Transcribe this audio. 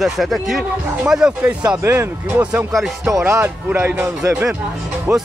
17 aqui, mas eu fiquei sabendo que você é um cara estourado por aí nos eventos.